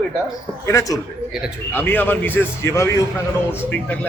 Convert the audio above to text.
এটা চলবে। এটা চলবে। আমি আমার মিসেস যেভাবেই হোক না কেন, ওর শুটিং থাকলে।